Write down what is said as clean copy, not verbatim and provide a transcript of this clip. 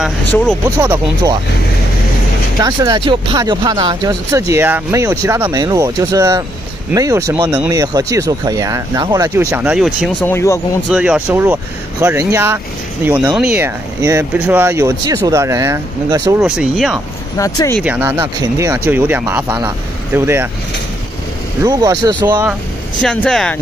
收入不错的工作。但是呢，就怕呢，就是自己没有其他的门路，就是没有什么能力和技术可言，然后呢，就想着又轻松，月工资要收入和人家有能力，也比如说有技术的人那个收入是一样，那这一点呢，那肯定就有点麻烦了，对不对？如果是说现在。